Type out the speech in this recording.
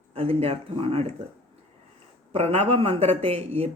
അതിന്റെ അർത്ഥമാണ് അടുത്തത്. പ്രണവമന്ത്രത്തെ.